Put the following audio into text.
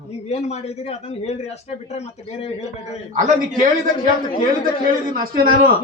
ನೀವ್ ಏನ್ ಮಾಡಿದಿರಿ ಅದನ್ನ ಹೇಳ್ರಿ ಅಷ್ಟೇ, ಬಿಟ್ರೆ ಮತ್ತೆ ಬೇರೆ ಹೇಳ್ಬೇಡ್ರಿ. ಅಲ್ಲ, ನೀ ಕೇಳಿದಕ್ಕೆ ಹೇಳಿದೀನಿ ಅಷ್ಟೇ ನಾನು.